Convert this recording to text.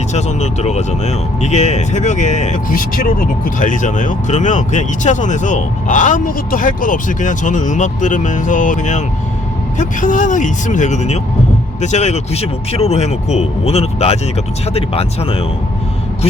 2차선으로 들어가잖아요. 이게 새벽에 90km로 놓고 달리잖아요. 그러면 그냥 2차선에서 아무것도 할 것 없이 그냥 저는 음악 들으면서 그냥 편안하게 있으면 되거든요. 근데 제가 이걸 95km로 해놓고 오늘은 또 낮이니까 또 차들이 많잖아요.